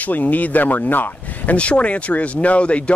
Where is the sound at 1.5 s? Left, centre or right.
Left.